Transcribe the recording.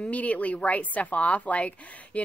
Immediately write stuff off, like,